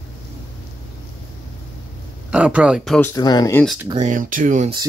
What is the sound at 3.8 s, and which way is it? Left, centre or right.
Speech, right.